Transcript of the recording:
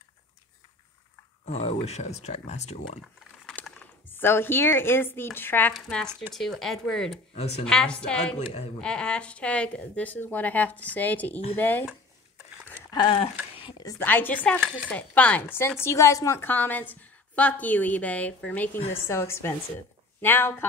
Oh, I wish I was Trackmaster 1. So here is the Trackmaster 2 Edward. Also known as the ugly Edward. Hashtag, this is what I have to say to eBay. I just have to say, fine, since you guys want comments, fuck you, eBay, for making this so expensive. Now,